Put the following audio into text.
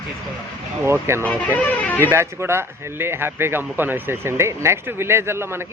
తీసుకున్నాం. ఓకే అన్న, ఓకే. ఈ బ్యాచ్ కూడా వెళ్ళి హ్యాపీగా అమ్ముకొని వచ్చేసండి. నెక్స్ట్ విలేజ్లో మనకి.